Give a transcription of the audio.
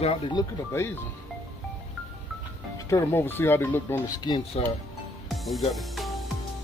Out, they looking amazing. Let's turn them over and see how they looked on the skin side. We got the